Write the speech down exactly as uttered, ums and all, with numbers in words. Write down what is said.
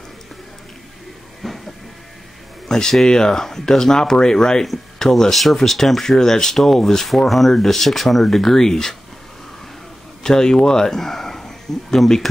They say uh, it doesn't operate right till the surface temperature of that stove is four hundred to six hundred degrees. Tell you what, I'm gonna be